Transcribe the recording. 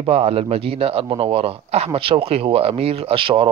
على المدينة المنورة. أحمد شوقي هو أمير الشعراء.